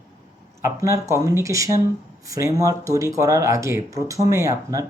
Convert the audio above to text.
আপনার communication framework তৈরি করার আগে প্রথমে আপনার